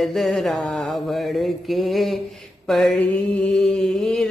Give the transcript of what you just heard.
रावण के पड़ी।